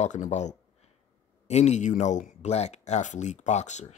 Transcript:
Talking about any, you know, black athlete boxer.